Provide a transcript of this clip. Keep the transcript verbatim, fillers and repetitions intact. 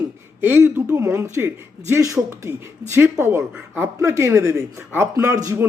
এই দুটো মন্ত্রের যে শক্তি, যে পাওয়ার আপনাকে এনে দেবে আপনার জীবন।